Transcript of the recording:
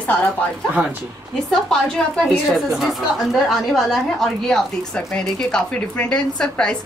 सारा पार्ट था। हाँ जी, ये सब पार्ट जो आपका हेयर एक्सेसरीज का अंदर आने वाला है। और ये आप देख सकते हैं, देखिए काफी डिफरेंट है। Sir price?